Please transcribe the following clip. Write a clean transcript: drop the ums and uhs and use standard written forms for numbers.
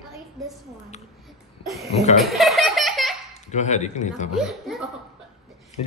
I'll eat this one. Okay. Go ahead, you can eat that one. No.